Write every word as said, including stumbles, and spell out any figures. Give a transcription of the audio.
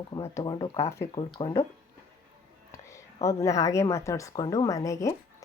ಕುಂಕುಮ ತೊಗೊಂಡು ಕಾಫಿ ಕುಡ್ಕೊಂಡು ಅವ್ರನ್ನ ಹಾಗೆ ಮಾತಾಡಿಸ್ಕೊಂಡು ಮನೆಗೆ.